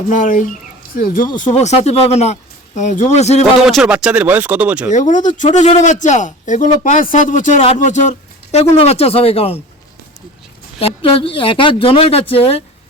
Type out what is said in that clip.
আপনার এই যুবক সাথী পাবে না, যুবশ্রী পাবে না। কত বছর বাচ্চাদের বয়স কত বছর? এগুলো তো ছোট ছোট বাচ্চা, এগুলো 5-7 বছর 8 বছর, এগুলো বাচ্চা সবাই। কারণ একটা এক একজনের কাছে।